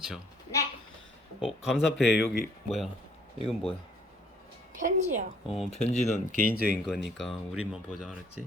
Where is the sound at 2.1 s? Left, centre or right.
Left.